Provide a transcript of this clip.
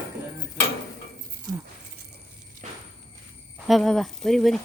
വാ വാ വാ, പോരി പോരി.